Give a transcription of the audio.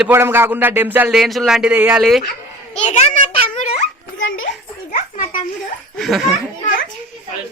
వెళ్ళిపోవడం కాకుండా డెంసాల్ డేన్సులు లాంటిది వేయాలి. ఇదిగో మా తమ్ముడు, ఇదిగోండి, ఇదిగో మా తమ్ముడు.